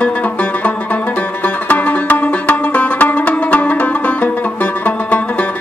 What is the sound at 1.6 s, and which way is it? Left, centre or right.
Music, left.